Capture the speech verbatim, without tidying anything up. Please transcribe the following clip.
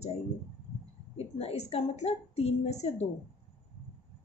चाहिए। इतना, इसका मतलब तीन में से दो।